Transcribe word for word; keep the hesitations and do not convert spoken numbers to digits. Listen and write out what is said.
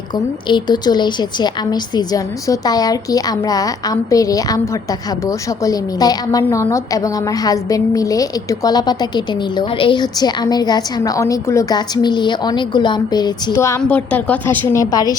এই তো চলে এসেছে আমের সিজন, সো তাই আর কি আমরা আম পেড়ে আম ভর্তা খাবো সকলে মিলে। তাই আমার ননদ এবং আমার হাজবেন্ড মিলে একটু কলা পাতা কেটে নিল। আর এই হচ্ছে আমের গাছ, আমরা অনেকগুলো গাছ মিলিয়ে অনেকগুলো আম পেড়েছি। তো আম ভর্তার কথা শুনে বাড়ির